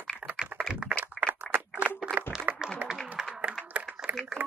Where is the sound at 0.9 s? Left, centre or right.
Right.